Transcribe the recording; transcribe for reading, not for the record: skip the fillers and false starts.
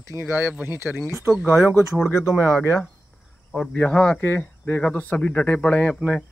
गाय अब वहीं चरेंगी। तो गायों को छोड़ के तो मैं आ गया और यहाँ आके देखा तो सभी डटे पड़े हैं अपने।